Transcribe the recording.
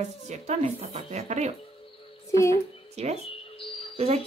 ¿Cierto? En esta parte de acá arriba. Sí. ¿Sí ves? Entonces aquí.